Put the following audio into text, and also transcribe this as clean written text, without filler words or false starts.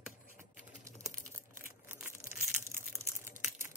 (no speech)